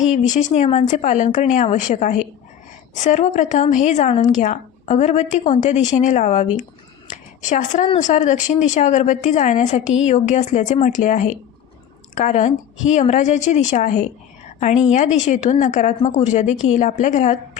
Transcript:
विशेष नियमांचे पालन करणे आवश्यक आहे. सर्वप्रथम हे जाणून घ्या, अगरबत्ती कोणत्या दिशेने लावावी. शास्त्रांनुसार दक्षिण दिशा अगरबत्ती जाळण्यासाठी योग्य असल्याचे म्हटले आहे, कारण ही यमराजाची दिशा आहे आणि या दिशेतून नकारात्मक ऊर्जा देखील आपल्या घरात.